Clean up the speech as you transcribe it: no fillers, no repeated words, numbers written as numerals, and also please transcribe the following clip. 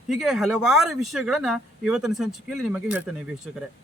ಹೀಗೆ ಹಲವಾರು ವಿಷಯಗಳನ್ನು ಇವತ್ತಿನ ಸಂಚಿಕೆಯಲ್ಲಿ ನಿಮಗೆ ಹೇಳ್ತೇನೆ ವೀಕ್ಷಕರೇ.